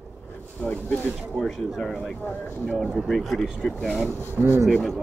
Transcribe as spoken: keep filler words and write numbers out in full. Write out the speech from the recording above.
So like vintage Porsches are like known for being pretty stripped down. Mm. Same with.